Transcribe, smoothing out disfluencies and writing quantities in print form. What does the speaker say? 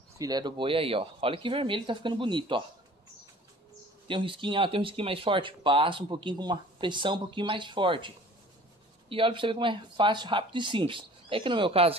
Filé do boi aí, ó. Olha que vermelho tá ficando bonito, ó. Tem um risquinho, ó, tem um risquinho mais forte. Passa um pouquinho com uma pressão um pouquinho mais forte. E olha pra você ver como é fácil, rápido e simples. É que no meu caso